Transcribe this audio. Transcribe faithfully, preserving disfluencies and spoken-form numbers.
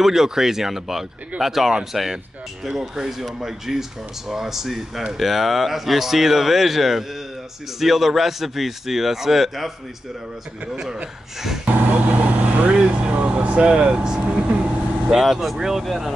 Would go crazy on the bug. That's all I'm saying. They go crazy on Mike G's car, so I see that. Yeah, you see the vision. Yeah, I see the vision. Steal the recipe, Steve. That's I it. Definitely steal that recipe. Those are those go crazy on the sides. That's look real good on.